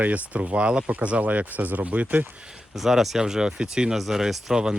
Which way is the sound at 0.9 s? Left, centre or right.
Right.